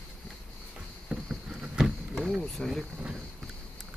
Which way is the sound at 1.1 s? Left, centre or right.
Centre.